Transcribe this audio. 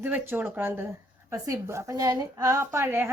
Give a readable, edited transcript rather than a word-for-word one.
ഇത് വെച്ച് കൊടുക്കണത്. അപ്പം സിബ്. അപ്പം ഞാൻ ആ പഴയ